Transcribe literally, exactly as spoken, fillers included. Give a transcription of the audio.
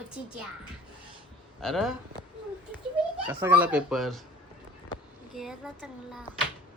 अरे, कसा गेला पेपर? गेला चांगला.